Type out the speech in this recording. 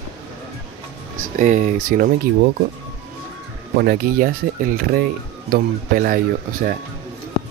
Si no me equivoco, pone aquí yace el rey Don Pelayo, o sea.